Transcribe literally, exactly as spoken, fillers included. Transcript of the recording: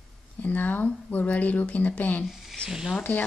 And now we're ready to pin the band. So rotate.